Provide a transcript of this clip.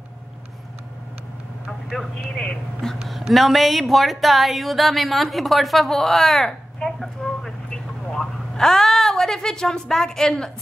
I'm still eating. No me importa. Ayúdame, mami, por favor. Take a broom and sweep them off. Ah, what if it jumps back and